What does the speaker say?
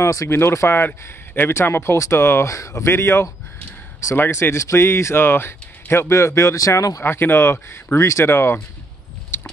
So you can be notified every time I post a video. So like I said, just please help build the channel. I can reach that.